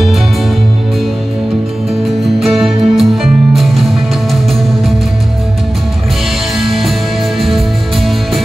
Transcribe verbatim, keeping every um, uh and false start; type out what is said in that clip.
(no speech)